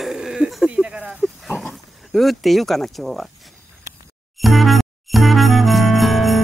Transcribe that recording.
って言いながら。うーって言うかな、今日は。